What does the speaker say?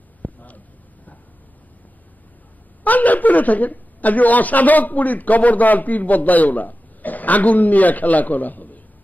আর না পড়ে থাকেন। আজ অসাধক মুরিদ খবরদার, পীর বদলায়ও না, আগুন নিয়ে খেলা করা হবে।